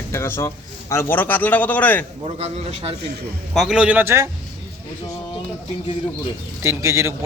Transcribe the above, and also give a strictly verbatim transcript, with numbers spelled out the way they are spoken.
টাকা শো। আর বড় কাতলাটা কত করে? বড় কাতলাটা সাড়ে তিনশো। ক কিলো ওজন আছে? ওজন তিন কেজির উপরে। তিন কেজির উপর।